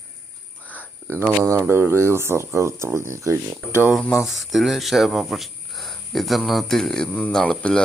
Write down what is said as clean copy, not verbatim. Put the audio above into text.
ഇതിനുള്ള നടപടികൾ സർക്കാർ തുടങ്ങിക്കഴിഞ്ഞു. ഒക്ടോബർ മാസത്തിലെ ക്ഷേമ പെൻഷൻ വിതരണത്തിൽ ഇന്ന് നടപ്പിലാ.